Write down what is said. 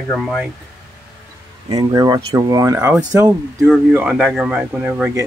Dagger Mike and Greywatcher 1. I would still do a review on Dagger Mike whenever I get